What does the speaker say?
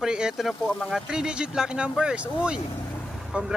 Ito na po ang mga 3-digit lucky numbers. Uy!